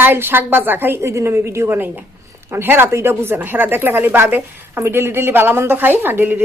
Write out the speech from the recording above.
ডাইল শাক ভাজা খাই, ওই দিন আমি ভিডিও বানাই না। কারণ হেরা তো এটা বুঝে না, হেরা দেখলে খালি ভাবে আমি ডেলি ডেলি বালামন্দ খাই আর ডেলি।